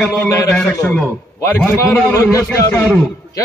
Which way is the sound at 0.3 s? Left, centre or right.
Left.